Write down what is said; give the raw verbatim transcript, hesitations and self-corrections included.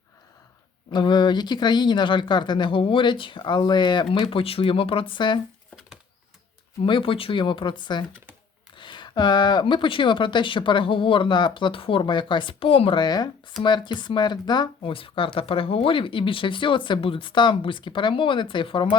В якій країні, на жаль, карти не говорять, але ми почуємо про це. Ми почуємо про це. Е, Ми почуємо про те, що переговорна платформа якась помре, смерті смерть, да? Ось карта переговорів. І більше всього це будуть стамбульські перемовини, цей формат.